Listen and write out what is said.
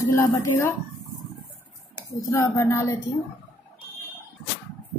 रसगुल्ला बटेगा उतना बना लेती हूँ।